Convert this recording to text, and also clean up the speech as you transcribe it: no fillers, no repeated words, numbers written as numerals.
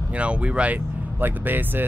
You know, we write like the bassist.